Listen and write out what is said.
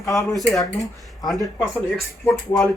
Colour রয়েছে, একদম 100% export quality.